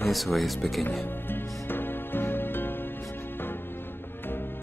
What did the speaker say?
Eso es, pequeña.